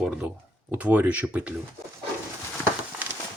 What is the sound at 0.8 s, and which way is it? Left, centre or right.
Speech, centre.